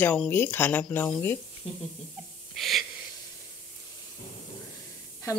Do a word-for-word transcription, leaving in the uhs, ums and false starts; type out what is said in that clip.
जाऊंगी, खाना बनाऊंगी। हम।